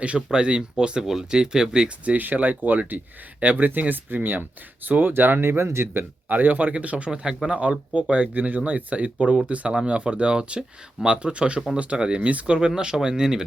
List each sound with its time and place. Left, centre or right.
0.3 s speech: right
1.0 s speech: centre
2.0 s speech: right
5.5 s speech: right
6.2 s speech: right
7.1 s speech: centre; by 9.1 s right
9.1 s speech: right
12.5 s speech: centre